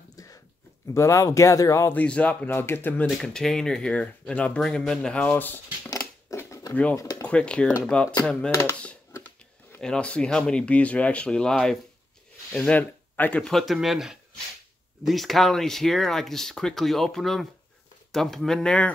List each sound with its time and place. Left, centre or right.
0.1 s a sound: left
0.9 s speech: left
1.9 s speech: centre
3.1 s speech: centre; by 5.6 s left
5.9 s a sound: left
6.7 s speech: centre
7.0 s a sound: left
7.2 s speech: centre
9.8 s speech: centre
12.5 s speech: centre
13.4 s speech: centre